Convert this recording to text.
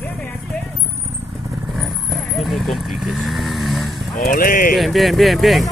Non me compliques. ¡Olé! Bien, bien, bien, bien.